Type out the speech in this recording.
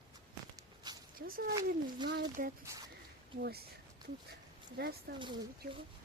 Я взагалі не знаю, де тут. Ось тут реставрують його.